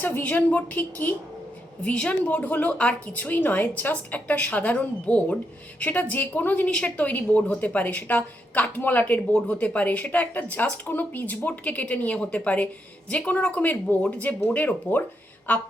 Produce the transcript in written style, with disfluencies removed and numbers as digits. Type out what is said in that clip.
আচ্ছা, vision board ঠিক কি? ভিশন বোর্ড হলো আর কিছুই নয়, জাস্ট একটা সাধারণ বোর্ড। সেটা যে কোনো জিনিসের তৈরি বোর্ড হতে পারে, সেটা কাঠমলাটের বোর্ড হতে পারে, সেটা একটা জাস্ট কোনো পিচ বোর্ডকে কেটে নিয়ে হতে পারে, যে কোনো রকমের বোর্ড, যে বোর্ডের ওপর।